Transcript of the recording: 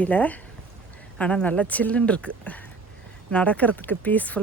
இல்லை, ஆனால் நல்லா சில்லுன்னு இருக்குது. நடக்கிறதுக்கு பீஸ்ஃபுல்லாக.